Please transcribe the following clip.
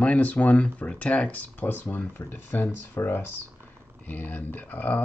-1 for attacks, +1 for defense for us. And